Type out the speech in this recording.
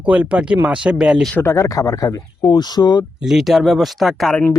কোয়েল পাখি মাসে 4200 টাকার খাবার খাবে। ঔষধ, লিটার ব্যবস্থা, কারেন্ট।